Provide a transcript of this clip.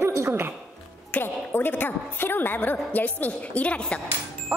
이 공간. 그래, 오늘부터 새로운 마음으로 열심히 일을 하겠어.